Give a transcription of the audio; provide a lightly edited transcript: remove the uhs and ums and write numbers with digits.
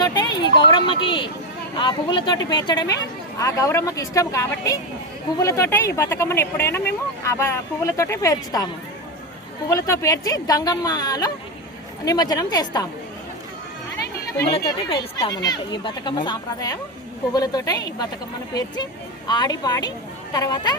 ఈ గౌరమ్మకి ఆ పువ్వులతోటి పేర్చడమే ఆ గౌరమ్మకి ఇష్టం కాబట్టి పువ్వులతోటే ఈ బతుకమ్మను ఎప్పుడైనా మేము ఆ పువ్వులతోటే పేర్చుతాము. పువ్వులతో పేర్చి గంగమ్మలో నిమజ్జనం చేస్తాము. పువ్వులతోటి పేరుస్తాము అన్నట్టు. ఈ బతుకమ్మ సాంప్రదాయం పువ్వులతోటే ఈ బతుకమ్మను పేర్చి ఆడి పాడి తర్వాత.